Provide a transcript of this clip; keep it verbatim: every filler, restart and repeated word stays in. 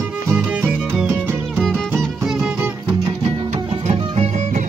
(no speech)